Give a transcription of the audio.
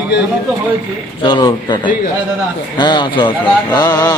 চলো টাটা। হ্যাঁ, আসো আসো, হ্যাঁ হ্যাঁ।